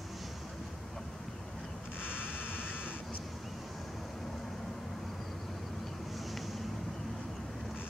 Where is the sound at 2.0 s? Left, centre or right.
Left.